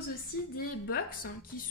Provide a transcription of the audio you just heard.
Aussi des box qui